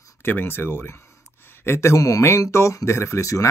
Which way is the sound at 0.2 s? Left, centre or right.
Left.